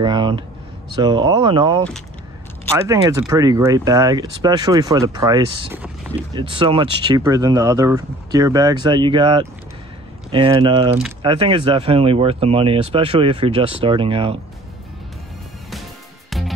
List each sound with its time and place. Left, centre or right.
0.0 s speech: centre
2.9 s speech: centre
16.3 s music: centre